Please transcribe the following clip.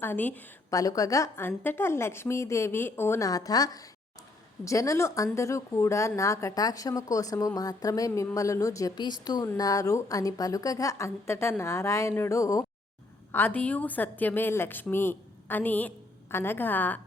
అని పలుకగా అంతటా లక్ష్మీదేవి, ఓ నాథ, జనులు అందరూ కూడా నా కటాక్షము కోసము మాత్రమే మిమ్మలను జపిస్తూ ఉన్నారు అని పలుకగా అంతటా నారాయణుడు, అదియు సత్యమే లక్ష్మి అని అనగా.